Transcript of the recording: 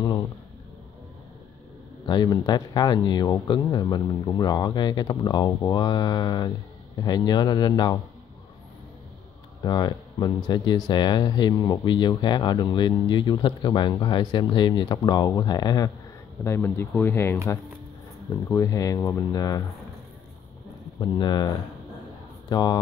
Luôn. Tại vì mình test khá là nhiều ổ cứng rồi, mình cũng rõ cái tốc độ của cái thẻ nhớ nó đến đâu. Rồi mình sẽ chia sẻ thêm một video khác ở đường link dưới chú thích, các bạn có thể xem thêm về tốc độ của thẻ ha. Ở đây mình chỉ khui hàng thôi, mình khui hàng và mình cho.